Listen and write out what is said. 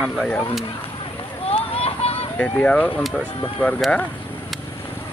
Layak huni. Ideal untuk sebuah keluarga.